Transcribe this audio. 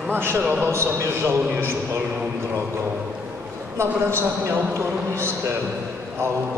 Maszerował sobie żołnierz polną drogą. Na plecach miał tornister, a u